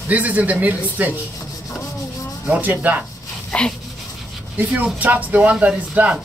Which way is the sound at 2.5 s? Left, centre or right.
Right.